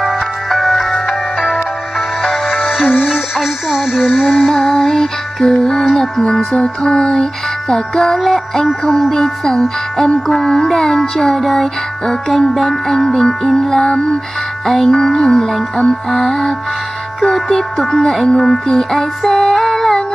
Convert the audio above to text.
Hình như anh có điều muốn nói, cứ ngập ngừng rồi thôi. Và có lẽ anh không biết rằng em cũng đang chờ đợi. Ở cạnh bên anh bình yên lắm, anh hiền lành ấm áp. Cứ tiếp tục ngại ngùng thì ai sẽ là.